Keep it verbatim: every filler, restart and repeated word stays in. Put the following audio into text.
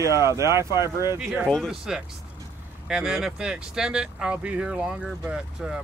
Uh, the I five bridge. Be here through the sixth. And then if they extend it, I'll be here longer, but uh,